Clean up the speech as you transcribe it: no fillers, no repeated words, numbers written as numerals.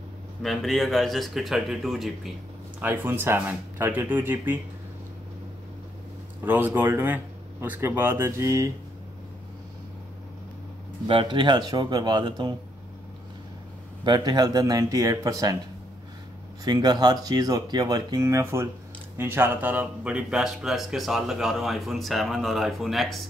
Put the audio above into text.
Memory है guys इसकी 32 GB, iPhone 7 32 GB rose gold में। उसके बाद है जी battery health show करवा देता हूँ। बैटरी हेल्थ है 98%। फिंगर हर चीज़ ओके है, वर्किंग में फुल। इंशाअल्लाह ताला बड़ी बेस्ट प्राइस के साथ लगा रहा हूँ आईफोन 7 और आईफोन एक्स।